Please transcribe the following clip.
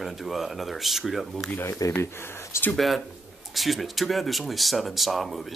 Going to do another screwed up movie night, maybe. It's too bad. Excuse me. It's too bad there's only 7 Saw movies.